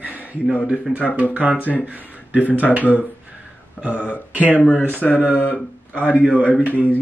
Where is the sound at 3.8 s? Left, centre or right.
Left.